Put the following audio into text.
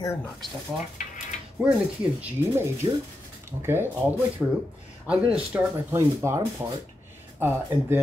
Here, knock stuff off. We're in the key of G major, okay, all the way through. I'm going to start by playing the bottom part, and then